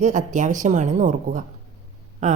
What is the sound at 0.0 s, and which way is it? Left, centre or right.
A woman's voice, right.